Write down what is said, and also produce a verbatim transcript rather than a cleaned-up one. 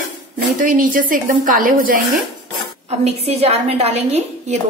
नहीं तो ये नीचे से एकदम काले हो जाएंगे। अब मिक्सी जार में डालेंगे ये दो।